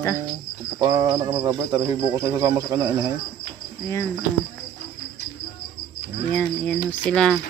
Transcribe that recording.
Kung paano ka na Robert, pero bukas na isasama sa kanyang inahay. Ayan, oh. Ayan, ayan ho sila.